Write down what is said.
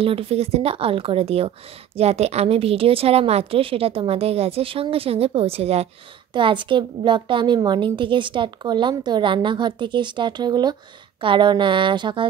নোটিফিকেশানটা all করে দিও, যাতে আমি ভিডিও ছাড়া মাত্রই সেটা তোমাদের কাছে সঙ্গে সঙ্গে পৌঁছে যায়। তো আজকে ব্লগটা আমি মর্নিং থেকে স্টার্ট করলাম, তো রান্নাঘর থেকে স্টার্ট হয়ে গেলো, কারণ সকাল।